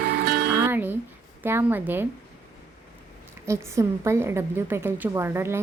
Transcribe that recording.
आणि त्यामध्ये एक सिम्पल डब्ल्यू पेटलची बॉर्डर लाईन.